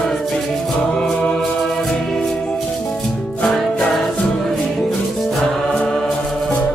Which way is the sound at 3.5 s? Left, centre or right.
Centre.